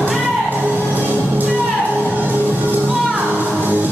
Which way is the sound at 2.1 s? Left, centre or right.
Right.